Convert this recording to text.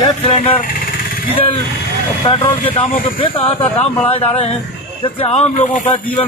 Gas cylinder, diesel और petrol के दामों के बेतहाशा दाम बढ़ाए जा रहे हैं, जिससे आम लोगों का जीवन।